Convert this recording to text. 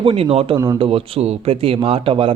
దేవుని నోట నుండి వచ్చు ప్రతి మాట వలన.